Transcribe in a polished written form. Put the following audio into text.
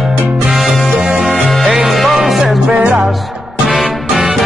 Entonces verás.